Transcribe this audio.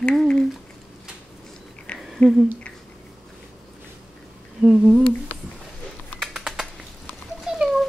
Hello.